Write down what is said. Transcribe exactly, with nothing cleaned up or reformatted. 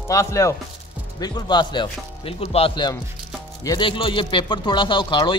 पास ले आओ, बिल्कुल पास ले आओ, बिल्कुल पास ले आओ। ये देख लो, ये पेपर थोड़ा सा उखाड़ो।